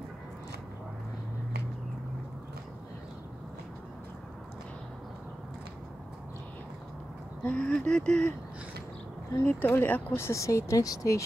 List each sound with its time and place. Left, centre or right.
7.4 s speech: centre
9.5 s speech: left
10.1 s speech: left